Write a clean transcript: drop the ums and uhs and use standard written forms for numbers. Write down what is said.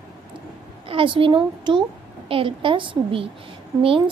As we know, 2L plus B means